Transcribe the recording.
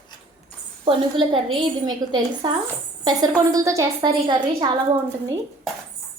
పునుగుల curry ఇది మీకు తెలుసా? పెసర పునుగులతో చేస్తారు ఈ కర్రీ, చాలా బాగుంటుంది.